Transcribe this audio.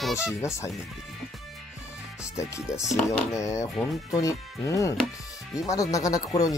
このシーンが再現できる。素敵ですよね。本当に。うん。今だとなかなかこれを